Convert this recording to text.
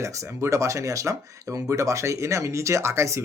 লাগছে। আমি বইটা বাসায় নিয়ে আসলাম এবং বইটা বাসায় এনে আমি নিজে আঁকাইছি।